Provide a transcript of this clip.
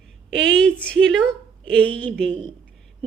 এই ছিল এই নেই।